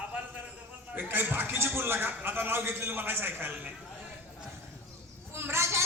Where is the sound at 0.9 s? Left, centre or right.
Right.